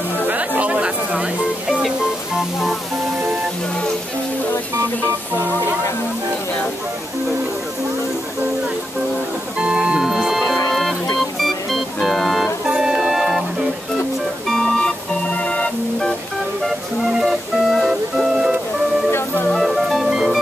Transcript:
I like your sunglasses, Molly. Thank you. Yeah.